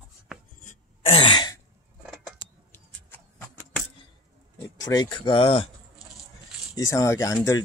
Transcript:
브레이크가 이상하게 안 들.